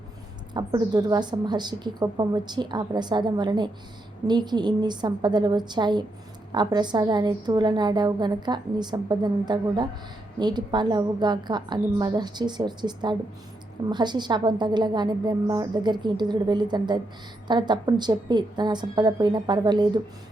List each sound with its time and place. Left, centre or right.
0.5 s a woman's voice: centre